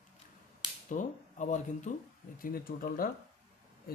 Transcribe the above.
তো আবার কিন্তু এই তিনের টোটালটা।